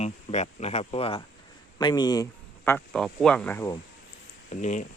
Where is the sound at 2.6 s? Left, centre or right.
Centre.